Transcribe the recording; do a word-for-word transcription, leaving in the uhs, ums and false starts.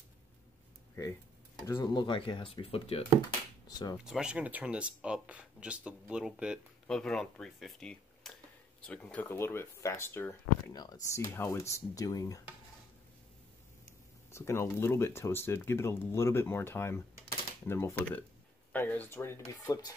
Okay, it doesn't look like it has to be flipped yet. So, so I'm actually gonna turn this up just a little bit. I'm gonna put it on three fifty so it can cook a little bit faster. All right, now let's see how it's doing. It's looking a little bit toasted. Give it a little bit more time, and then we'll flip it. All right, guys, it's ready to be flipped.